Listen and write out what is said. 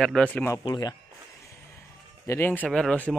250 ya. Jadi yang CBR 250